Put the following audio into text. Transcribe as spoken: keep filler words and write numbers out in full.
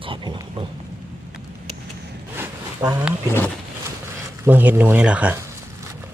ค่ะพี่น้องเบิ่ง ป้าพี่น้อง เบิ่งเห็ดหนูนี่แหละค่ะ